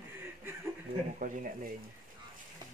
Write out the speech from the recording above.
លឿងមកក៏ជាអ្នកលេង។